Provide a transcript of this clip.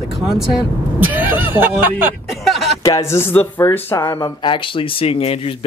The content, the quality. Guys, this is the first time I'm actually seeing Andrew's